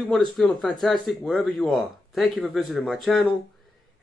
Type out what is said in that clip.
Everyone is feeling fantastic wherever you are. Thank you for visiting my channel.